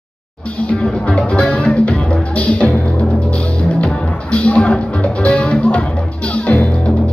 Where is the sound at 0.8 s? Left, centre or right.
Centre.